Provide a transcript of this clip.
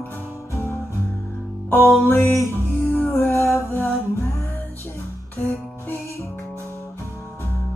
Only you have that magic technique.